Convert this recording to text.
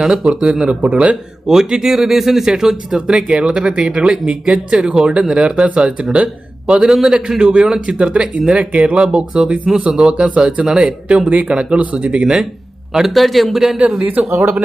പുറത്തുവരുന്ന റിപ്പോർട്ടുകൾ. OTT റിലീസിന് ശേഷവും ചിത്രത്തിന് കേരളത്തിലെ തിയേറ്ററുകളിൽ മികച്ച ഒരു ഹോൾഡ് നിലനിർത്താൻ സാധിച്ചിട്ടുണ്ട്. 11 ലക്ഷം രൂപയോളം ചിത്രത്തിന് ഇന്നലെ കേരള ബോക്സ് ഓഫീസിൽ നിന്ന് സ്വന്തമാക്കാൻ സാധിച്ചെന്നാണ് ഏറ്റവും പുതിയ കണക്കുകൾ സൂചിപ്പിക്കുന്നത്. അടുത്ത ആഴ്ച എമ്പുരാന്റെ റിലീസും അതോടൊപ്പം.